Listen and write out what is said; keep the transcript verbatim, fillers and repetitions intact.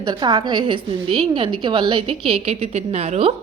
ఇద్దరికి ఆకలి వేసేసింది. ఇంక అందుకే వాళ్ళు అయితే కేక్ అయితే తిన్నారు.